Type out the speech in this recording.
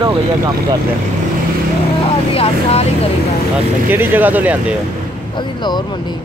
ہو گئی آ کم کردے؟ اسیں ہر سال ہی کریدا۔ اچھا، کیہڑی جگہ توں لیاندے ہو؟ اسیں لاہور منڈی۔